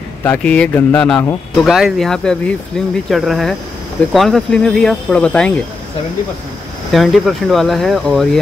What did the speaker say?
ताकि ये गंदा ना हो। तो गाइस यहाँ पे अभी फिल्म भी चढ़ रहा है। तो कौन सा फिल्म है भैया, थोड़ा बताएंगे? 70% वाला है। और ये।